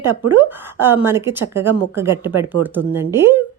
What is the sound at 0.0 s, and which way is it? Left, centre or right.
Speech, centre.